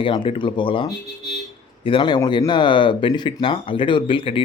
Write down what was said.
அப்டேட்டுக்குள்ளே போகலாம். இதனால் உங்களுக்கு என்ன பெனிஃபிட்னா, ஆல்ரெடி ஒரு பில் கட்டி.